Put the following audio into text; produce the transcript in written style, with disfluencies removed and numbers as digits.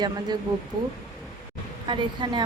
আমাদের গপু। আর এখানে।